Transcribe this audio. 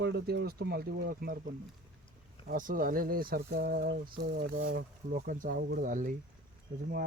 पडलं त्यावेळेस तुम्हाला ते ओळखणार पण नाही. असं झालेलं आहे सरकारचं. आता लोकांचं अवघड झालं आहे, त्याच्यामुळे.